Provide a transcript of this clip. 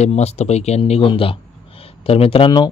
मस्तपैकी आणि निघून जा. तर मित्रांनो.